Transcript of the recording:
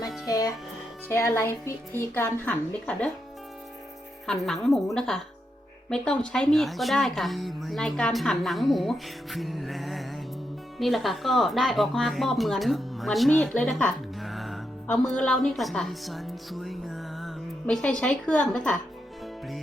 มาแชร์อะไรวิธีการหั่นนี่ค่ะเด้อ หั่นหนังหมูนะคะ ไม่ต้องใช้มีดก็ได้ค่ะ ในการหั่นหนังหมู นี่แหละค่ะ ก็ได้ออกมาก็เหมือนมีดเลยนะคะ เอามือเรานี่แหละค่ะ ไม่ใช่ใช้เครื่องนะคะ